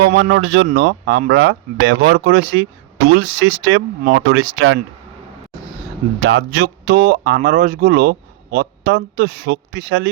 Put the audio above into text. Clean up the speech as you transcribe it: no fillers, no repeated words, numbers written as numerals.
কমানোর জন্য আমরা ব্যবহার করেছি টুল system motor stand. দাঁতযুক্ত আনারসগুলো অত্যন্ত শক্তিশালী।